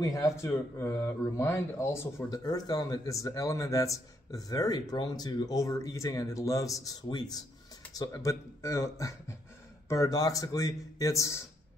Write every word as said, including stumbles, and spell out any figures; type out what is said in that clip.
We have to uh, remind also for the earth element is the element that's very prone to overeating and it loves sweets. So, but uh, paradoxically, it's